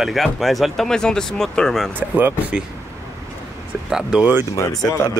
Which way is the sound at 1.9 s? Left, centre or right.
Right.